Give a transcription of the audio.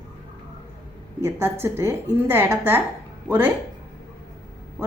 இங்கே தச்சுட்டு இந்த இடத்த ஒரு